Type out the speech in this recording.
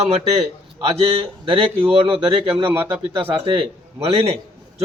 માટે આજે દરેક યુવાનો દરેક એમના માતા પિતા સાથે મળીને.